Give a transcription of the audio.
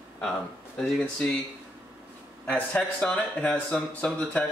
As you can see, it has text on it. It has some of the text.